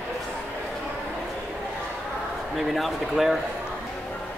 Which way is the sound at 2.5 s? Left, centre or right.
Centre.